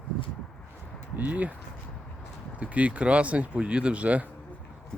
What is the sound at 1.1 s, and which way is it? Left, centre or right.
Speech, right.